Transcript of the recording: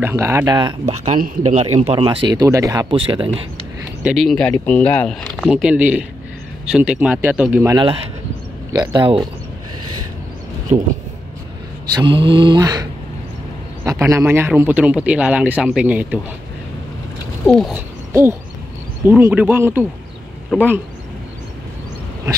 Udah nggak ada, bahkan dengar informasi itu udah dihapus katanya. Jadi nggak dipenggal, mungkin disuntik mati atau gimana lah, nggak tahu. Tuh semua apa namanya rumput-rumput ilalang di sampingnya itu. Burung gede banget tuh terbang.